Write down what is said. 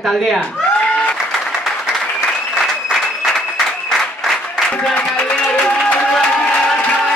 Taldea.